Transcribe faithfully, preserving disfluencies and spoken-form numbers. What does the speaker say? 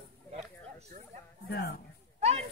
Go.